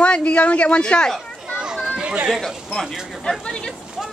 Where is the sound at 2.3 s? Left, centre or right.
Centre.